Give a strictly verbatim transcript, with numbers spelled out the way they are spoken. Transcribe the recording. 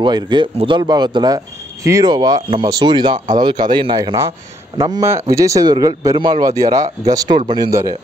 உருவாயிருக்கு. முதல் பாகத்தில் ஹீரோவாக நம்ம சூரி தான், அதாவது கதையின் நாயகனா. நம்ம விஜய் சேதுபதி அவர்கள் பெருமாள் வாத்தியாராக கெஸ்ட் ரோல் பண்ணியிருந்தார்.